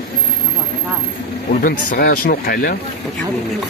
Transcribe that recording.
والبنت الصغيرة شنو وقع لها؟